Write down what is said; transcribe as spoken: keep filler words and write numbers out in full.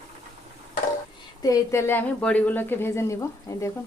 তো এই তেলে আমি বড়িগুলোকে ভেজে নিব। এই দেখুন।